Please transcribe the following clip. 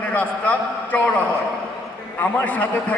রাস্তা চওড়া হয়। আমার সাথে।